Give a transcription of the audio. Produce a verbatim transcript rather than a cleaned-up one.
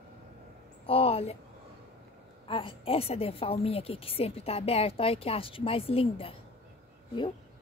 Olha, a, essa defalminha aqui que sempre tá aberta, olha que haste mais linda, viu?